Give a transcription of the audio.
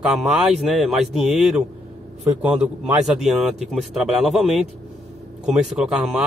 Mais, né, mais dinheiro. Foi quando mais adiante comecei a trabalhar novamente. Comecei a colocar mais.